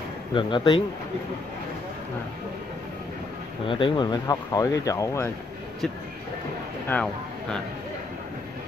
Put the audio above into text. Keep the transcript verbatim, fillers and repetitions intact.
Gần cả tiếng à, gần cả tiếng mình mới thoát khỏi cái chỗ check out à.